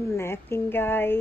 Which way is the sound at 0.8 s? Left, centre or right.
Left.